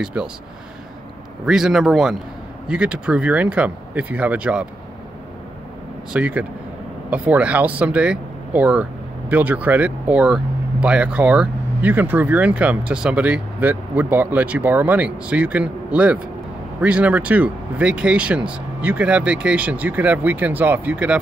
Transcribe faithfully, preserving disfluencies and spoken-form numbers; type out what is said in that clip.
These bills. Reason number one, you get to prove your income if you have a job. So you could afford a house someday, or build your credit, or buy a car. You can prove your income to somebody that would bar- let you borrow money so you can live. Reason number two, vacations. You could have vacations, you could have weekends off, you could have